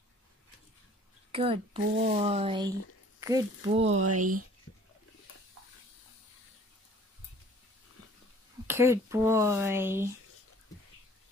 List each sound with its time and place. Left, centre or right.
1.3 s speech: centre
3.9 s speech: right
8.6 s speech: centre